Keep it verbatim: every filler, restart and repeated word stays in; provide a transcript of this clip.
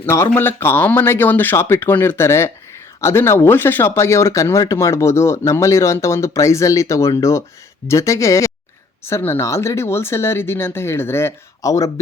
Normal common ಆಗಿ ಒಂದು shop ಇಟ್ಕೊಂಡಿರ್ತಾರೆ. ಅದನ್ನು ಹೋಲ್ಸೇಲ್ ಶಾಪಾಗಿ ಅವರು ಕನ್ವರ್ಟ್ ಮಾಡ್ಬೋದು ನಮ್ಮಲ್ಲಿರುವಂಥ ಒಂದು ಪ್ರೈಸಲ್ಲಿ ತಗೊಂಡು. ಜೊತೆಗೆ ಸರ್, ನಾನು ಆಲ್ರೆಡಿ ಹೋಲ್ಸೇಲರ್ ಇದ್ದೀನಿ ಅಂತ ಹೇಳಿದ್ರೆ ಅವರ.